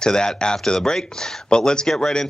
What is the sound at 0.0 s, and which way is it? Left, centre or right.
Speech, centre.